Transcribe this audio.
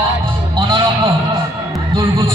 অনাড়ম্বর দুর্গোৎসব।